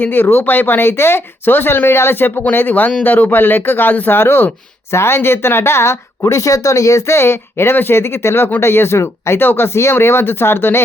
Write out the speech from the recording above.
రూపాయి పని అయితే సోషల్ మీడియాలో చెప్పుకునేది 100 రూపాయల లెక్క కాదు సారు. సాయం చేస్తానట కుడి చేత్తోని చేస్తే ఎడమ చేతికి తెలియకుండా చేసుడు. అయితే ఒక సీఎం రేవంత్ సార్తోనే.